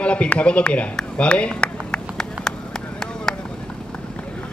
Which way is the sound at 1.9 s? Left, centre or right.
Centre.